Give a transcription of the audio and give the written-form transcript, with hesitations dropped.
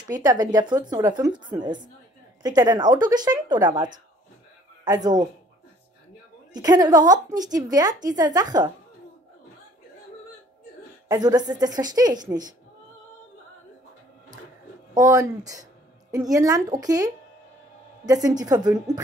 Später, wenn der 14 oder 15 ist. Kriegt er dann ein Auto geschenkt oder was? Also, die kennen überhaupt nicht den Wert dieser Sache. Also, das verstehe ich nicht. Und in ihrem Land, okay, das sind die verwöhnten